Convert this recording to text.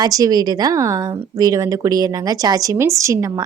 சாச்சி வீடு தான் வீடு வந்து குடியேறினாங்க. சாச்சி மீன்ஸ் சின்னம்மா.